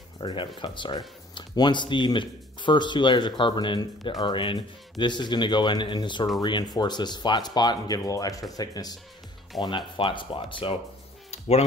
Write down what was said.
I already have it cut, sorry. Once the first two layers of carbon are in, this is gonna go in and sort of reinforce this flat spot and give a little extra thickness on that flat spot. So what I'm